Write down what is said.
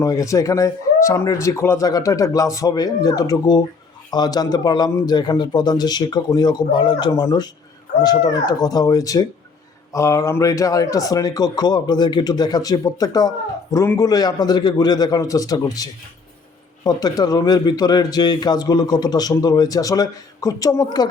হয়ে গেছে। এখানে সামনের যে খোলা জায়গাটা, এটা গ্লাস হবে, যতটুকু জানতে পারলাম যে এখানের প্রধান যে শিক্ষক উনিও খুব ভালো একজন মানুষ, ওনার সাথে অনেকটা কথা হয়েছে। আর আমরা এটা আরেকটা শ্রেণীকক্ষ আপনাদেরকে একটু দেখাচ্ছি। প্রত্যেকটা রুমগুলোই আপনাদেরকে ঘুরিয়ে দেখানোর চেষ্টা করছি। প্রত্যেকটা রুমের ভিতরের যে কাজগুলো কতটা সুন্দর হয়েছে, আসলে খুব চমৎকার।